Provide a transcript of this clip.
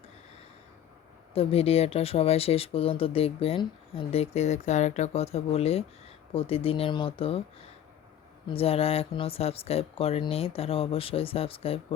তো ভিডিওটা সবাই শেষ পর্যন্ত দেখবেন। দেখতে দেখতে আরেকটা কথা বলি, প্রতিদিনের মতো যারা এখনও সাবস্ক্রাইব করেনি তারা অবশ্যই সাবস্ক্রাইব।